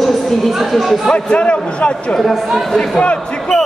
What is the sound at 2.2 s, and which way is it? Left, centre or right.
Speech, centre.